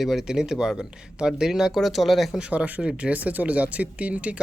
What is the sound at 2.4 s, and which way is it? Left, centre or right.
Speech, right.